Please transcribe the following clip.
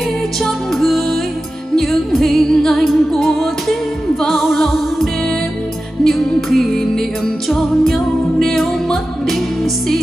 Chót gửi những hình ảnh của tim vào lòng đêm, những kỷ niệm cho nhau nếu mất đi xin.